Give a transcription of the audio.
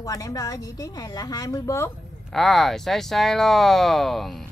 Hoành em đo ở vị trí này là 24. Rồi, xoay xoay luôn.